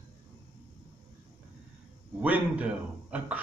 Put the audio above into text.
Window.